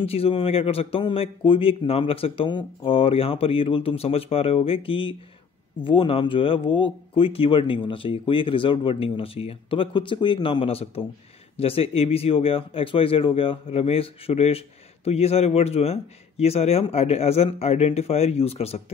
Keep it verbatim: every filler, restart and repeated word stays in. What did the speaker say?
इन चीज़ों में मैं क्या कर सकता हूँ, मैं कोई भी एक नाम रख सकता हूँ। और यहाँ पर ये रूल तुम समझ पा रहे होगे कि वो नाम जो है वो कोई कीवर्ड नहीं होना चाहिए, कोई एक रिजर्व्ड वर्ड नहीं होना चाहिए। तो मैं खुद से कोई एक नाम बना सकता हूँ, जैसे A B C हो गया, x Y Z हो गया, रमेश, सुरेश। तो ये सारे वर्ड जो हैं ये सारे हम as an identifier use कर सकते हैं।